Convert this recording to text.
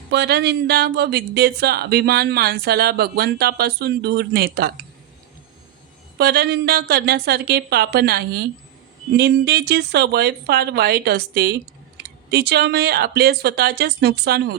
परनिंदा व विद्येचा अभिमान माणसाला भगवंतापासून दूर नेतात. परनिंदा करण्यासारखे पाप नाही. निंदेची सवय फार वाईट असते. तिच्यामुळे आपले स्वतःचेच नुकसान होते.